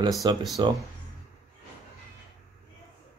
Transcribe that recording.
Olha só, pessoal.